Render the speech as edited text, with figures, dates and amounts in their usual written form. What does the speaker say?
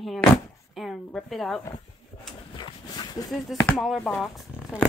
Hand and rip it out. This is the smaller box, so